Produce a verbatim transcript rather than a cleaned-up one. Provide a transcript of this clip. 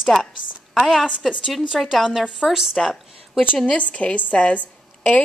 Steps. I ask that students write down their first step, which in this case says A.